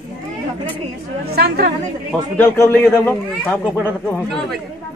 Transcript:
Hospital कब ले गए थे हम लोग? सांप कब काटा था, कब हॉस्पिटल?